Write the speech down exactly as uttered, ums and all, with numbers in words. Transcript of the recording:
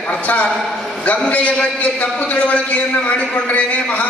ಅರ್ಥಾತ್ ಗಂಗೆಯ ಬಗ್ಗೆ ತಪ್ಪು ತಿಳುವಳಿಕೆಯನ್ನು ಮಾಡಿಕೊಂಡ್ರೇನೆ ಮಹಾ.